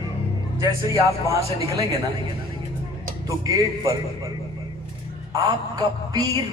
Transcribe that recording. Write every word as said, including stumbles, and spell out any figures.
जैसे ही आप वहां से निकलेंगे ना, तो गेट पर आपका पीर।